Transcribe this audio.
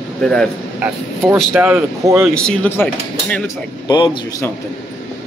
That I've forced out of the coil. You see, it looks like, man, it looks like bugs or something.